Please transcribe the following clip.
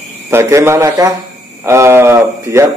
Bagaimanakah biar